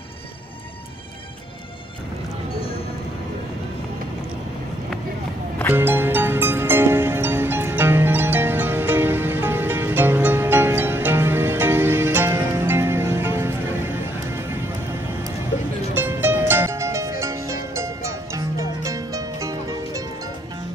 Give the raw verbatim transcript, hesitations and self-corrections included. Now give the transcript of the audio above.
(no speech)